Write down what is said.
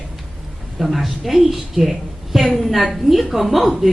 Kto ma szczęście, ten na dnie komody.